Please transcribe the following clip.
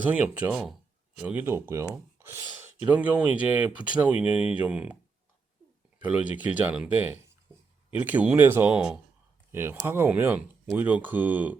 재성이 없죠. 여기도 없고요. 이런 경우 이제 부친하고 인연이 좀 별로 이제 길지 않은데 이렇게 운에서 화가 오면 오히려 그